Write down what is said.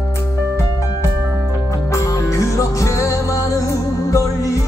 그렇게 많은 걸.